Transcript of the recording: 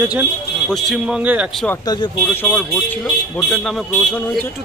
পশ্চিমবঙ্গে 108টা যে পৌরসভার ভোট ছিল, ভোটের নামে প্রহসন হয়েছে।